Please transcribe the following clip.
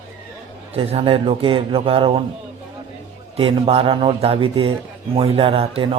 স্টেশনের লোকের লোকারণ্য। ট্রেন বাড়ানোর দাবিতে মহিলারা ট্রেন।